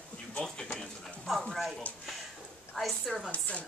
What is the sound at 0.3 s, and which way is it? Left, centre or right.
Speech, centre.